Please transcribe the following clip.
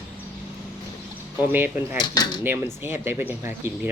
พ่อแม่เพิ่นพากิน แนวมันแซ่บได้เพิ่นจั่งพากินพี่